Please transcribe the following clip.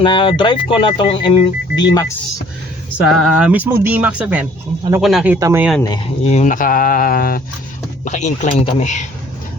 Na-drive ko na tong D-Max sa mismong D-Max event. Ano ko nakita mo yan eh, yung naka-incline kami.